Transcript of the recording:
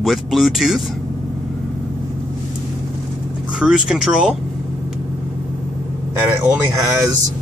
With Bluetooth, cruise control, and it only has